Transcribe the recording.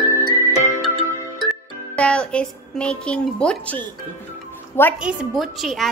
Is making buchi. What is buchi,